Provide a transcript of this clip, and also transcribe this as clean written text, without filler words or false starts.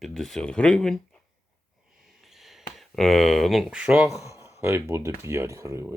50 гривень. Ну, шах, хай буде 5 гривень.